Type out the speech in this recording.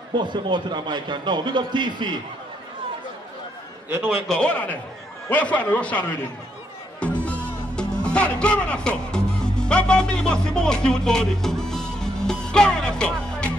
Bust him out to the mic and now. Big up TC. You know it go. Hold on there. Where you find the Russian rhythm? Sorry, go run us up. Remember me must see most youth about this. Go run us up.